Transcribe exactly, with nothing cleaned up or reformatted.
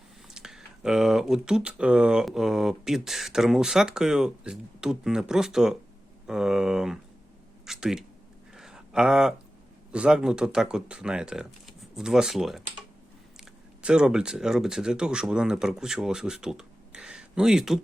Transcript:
Е, отут е, е, під термоусадкою тут не просто е, штирь, а загнуто так от, знаєте, в два слої. Це робиться, робиться для того, щоб воно не прокручувалося ось тут. Ну і тут.